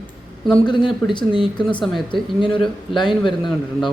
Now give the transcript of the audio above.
നമുക്കിതിങ്ങനെ പിടിച്ച് നീക്കുന്ന സമയത്ത് ഇങ്ങനൊരു ലൈൻ വരുന്നത് കണ്ടിട്ടുണ്ടാവും.